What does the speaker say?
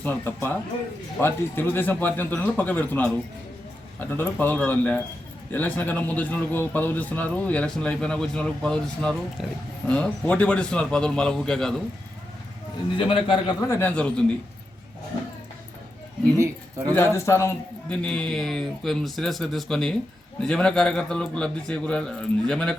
తప్ప party Telugu Desam party అంత పక్క పెడుతున్నారు. అటువంటి వాళ్ళకి పదవులు రావడం లే. ఎలక్షన్ కన్నా ముందు వచ్చిన వాళ్ళకు పదవులు ఇస్తున్నారు, ఎలక్షన్లు అయిపోయినాక వచ్చిన వాళ్ళకు పదవులు ఇస్తున్నారు, పోటీ పడిస్తున్నారు పదవులు. మళ్ళీ ఊకే కాదు, నిజమైన కార్యకర్తలకు అన్యాయం జరుగుతుంది. ఇది అధిష్టానం దీన్ని కొంచెం సీరియస్గా తీసుకొని నిజమైన కార్యకర్తలకు లబ్ధి చేకూరే నిజమైన.